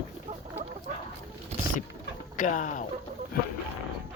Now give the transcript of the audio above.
19